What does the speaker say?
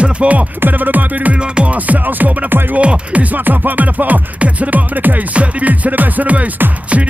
To the floor, better for the vibe, we like more. Settle score, but a fight war. It's my time for metaphor. Get to the bottom of the case, set the beat to the best of the race.